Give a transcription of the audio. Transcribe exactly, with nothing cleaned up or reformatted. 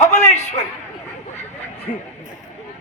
Babaleshwari.